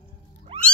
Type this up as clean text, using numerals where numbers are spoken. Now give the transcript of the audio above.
(no speech)